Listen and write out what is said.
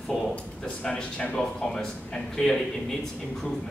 For the Spanish Chamber of Commerce, and clearly it needs improvement.